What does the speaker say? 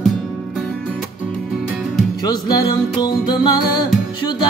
Ko'zlarim to'ldi mani shu.